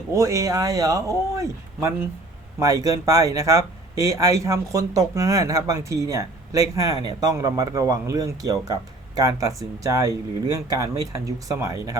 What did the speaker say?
โอ้ AI เหรอ โอ้ย มันใหม่เกินไปนะครับ AI ทำคนตกงานนะครับ บางทีเนี่ยเลข5เนี่ยต้องระมัดระวังเรื่องเกี่ยวกับการตัดสินใจหรือเรื่องการไม่ทันยุคสมัยนะครับ